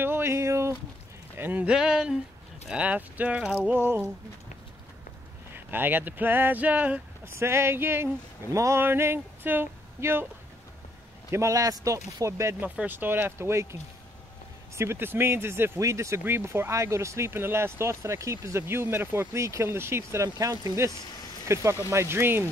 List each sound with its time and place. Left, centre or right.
0.0 s a sound: right
1.4 s speech: right
1.7 s speech: centre
5.5 s speech: right
7.3 s speech: right
8.8 s a sound: right
11.3 s speech: right
12.5 s speech: centre; by 13.7 s right
14.8 s speech: right